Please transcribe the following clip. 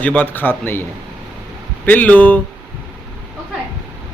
अजिबात खात नाही आहे पिल्लू.